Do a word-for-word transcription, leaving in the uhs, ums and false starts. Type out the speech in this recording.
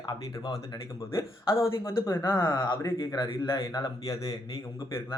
அப்படின்ற மாதிரி வந்து நினைக்கும் போது, அதாவது இங்க வந்து பார்த்தீங்கன்னா அவரே கேட்கிறாரு, இல்ல என்னால முடியாது, நீங்க உங்க பேருக்கு தான்.